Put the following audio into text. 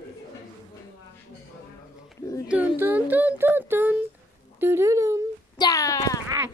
Tun, tun, tun, tun, tun. Tururun. ¡Ya!